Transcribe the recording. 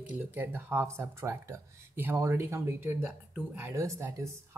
A look at the half subtractor. We have already completed the two adders, that is